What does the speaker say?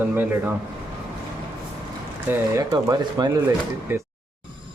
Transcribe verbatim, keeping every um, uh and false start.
ಮೇಲೆ ಇಡು. ಏ, ಯಾಕೋ ಭಾರಿ ಸ್ಮೈಲಲ್ಲಿ ಐತಿ ಫೇಸ್.